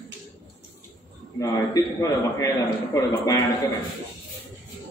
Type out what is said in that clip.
Rồi tiếp theo là bậc 2 là mình có là bậc 3 nữa các bạn.